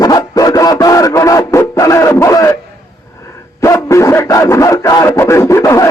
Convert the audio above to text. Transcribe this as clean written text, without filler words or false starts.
ছাত্র জনতার গণঅভ্যুত্থানের ফলে 24 একটা সরকার প্রতিষ্ঠিত হয়ে।